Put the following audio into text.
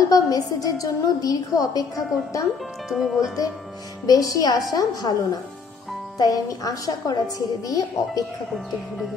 বা মেসেজের জন্য দীর্ঘ অপেক্ষা করতাম, তুমি বলতে বেশি আশা ভালো না। তাই আমি আশা করা ছেড়ে দিয়ে অপেক্ষা করতে ভুলে গেলাম।